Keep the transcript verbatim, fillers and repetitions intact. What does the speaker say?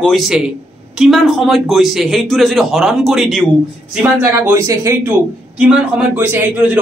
গৈছে, কিমান সময়ত গৈছে, সেইটোৰে যদি হৰণ কৰি দিওঁ, যিমান জেগা গৈছে সেইটো কিমান সময়ত গৈছে সেইটোৰে যদি।